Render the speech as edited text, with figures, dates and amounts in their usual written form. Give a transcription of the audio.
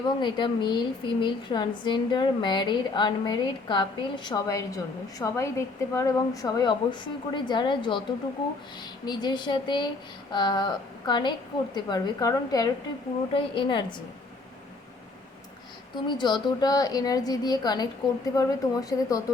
এবং এটা male, female, transgender, married, unmarried, couple সবাইয়ের জন্য, সবাই দেখতে পারো। এবং সবাই অবশ্যই করে যারা যতটুকু নিজের সাথে কানেক্ট করতে পারবে, কারণ ট্যারোটটি পুরোটাই এনার্জি। তুমি যতটা এনার্জি দিয়ে কানেক্ট করতে পারবে তোমার সাথে তত।